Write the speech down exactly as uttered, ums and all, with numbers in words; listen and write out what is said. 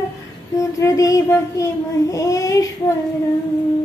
Rudradeva hey Maheshwara.